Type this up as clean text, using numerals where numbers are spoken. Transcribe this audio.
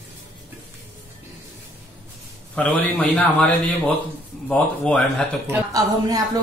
फरवरी महीना हमारे लिए बहुत बहुत वो है महत्वपूर्ण। अब हमने आप लोग।